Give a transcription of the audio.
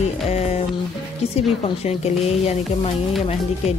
किसी भी फंक्शन के लिए, यानी कि माइयों या मेहंदी के।